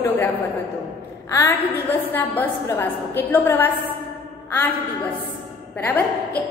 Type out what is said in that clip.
Photographer હતો. 8 દિવસના બસ પ્રવાસમાં, કેટલો પ્રવાસ? 8 દિવસ, બરાબર? કે.